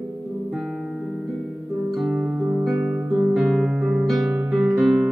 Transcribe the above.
(no speech)